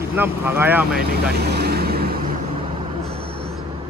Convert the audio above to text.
कितना भगाया मैंने गाड़ी को।